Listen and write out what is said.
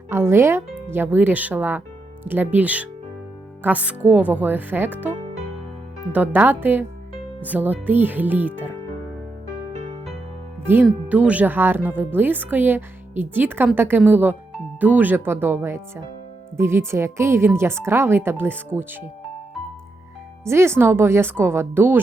Але я вирішила для більш казкового ефекту додати золотий глітер. Він дуже гарно виблискує, і діткам таке мило дуже подобається. Дивіться, який він яскравий та блискучий. Звісно, обов'язково дуже.